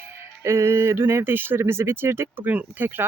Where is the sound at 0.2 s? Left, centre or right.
Right.